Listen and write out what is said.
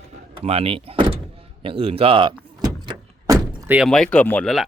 ประมาณนี้ อย่างอื่นก็ เตรียมไว้เกือบหมดแล้วล่ะ